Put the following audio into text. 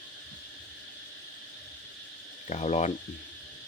กาวร้อน